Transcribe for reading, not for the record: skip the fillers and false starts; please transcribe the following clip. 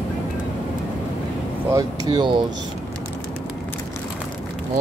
5 kilos.